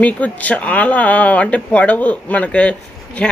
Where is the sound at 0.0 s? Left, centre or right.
Left.